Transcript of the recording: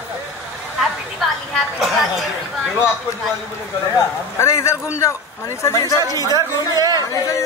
Happy Diwali, happy Diwali everyone. चलो आपको दिवाली बोले। अरे इधर घूम जाओ मनीषा जी, इधर। इधर घूमिए। मनीषा जी।